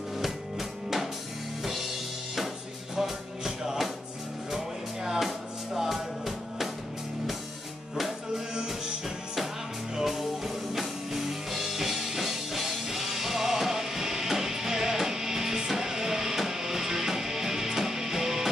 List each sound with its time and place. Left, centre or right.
0.2 s drum: centre
1.6 s music: centre
3.0 s music: centre
8.5 s music: right
10.0 s music: centre